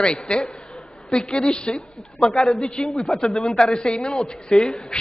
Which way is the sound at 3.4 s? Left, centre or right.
Centre.